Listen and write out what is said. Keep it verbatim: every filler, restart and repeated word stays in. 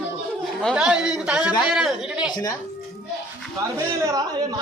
వచ్చిందా?